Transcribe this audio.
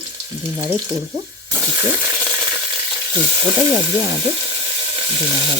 ডিনারে করব chicken soup, ওটাই আজকে আমাদের ডিনার হবে।